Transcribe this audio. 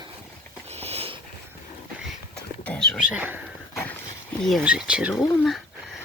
Тут теж уже є вже червона.